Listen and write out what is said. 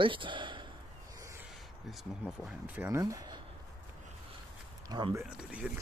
Recht. Das muss man vorher entfernen. Haben wir natürlich.